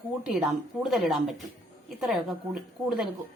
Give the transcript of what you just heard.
കൂടുതലിടാൻ പറ്റും. ഇത്രയൊക്കെ കൂടുതൽ.